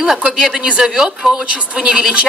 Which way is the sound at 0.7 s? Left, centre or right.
Right.